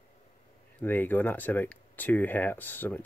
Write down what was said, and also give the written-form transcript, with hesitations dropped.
There you go, and that's about 2 hertz, about